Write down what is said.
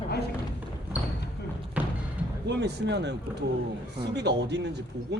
골밑 쓰면은 보통 수비가 어디 있는지 보고.